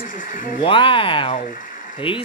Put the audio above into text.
Wow. He's